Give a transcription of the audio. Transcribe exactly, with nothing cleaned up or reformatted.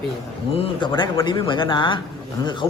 ปีครับ อืมแต่วันนั้นกับวันนี้ไม่เหมือนกันนะเออเขา